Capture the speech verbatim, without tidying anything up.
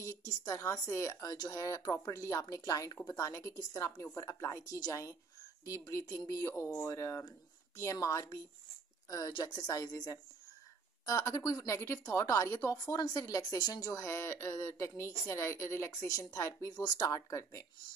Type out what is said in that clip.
ये किस तरह से जो है प्रॉपरली आपने क्लाइंट को बताना है कि किस तरह अपने ऊपर अप्लाई की जाएँ, डीप ब्रीथिंग भी और P M R भी जो एक्सरसाइजेज हैं। अगर कोई नेगेटिव थॉट आ रही है तो आप फ़ौरन से रिलैक्सेशन जो है टेक्निक्स या रिलैक्सेशन थेरेपीज वो स्टार्ट कर दें।